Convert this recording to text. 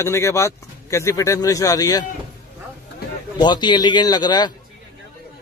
लगने के बाद कैसी फिटनेस फिनिश आ रही है, बहुत ही एलिगेंट लग रहा है।